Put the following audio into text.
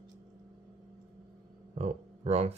Oh, wrong.